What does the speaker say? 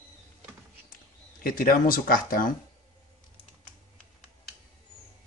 Retiramos o cartão.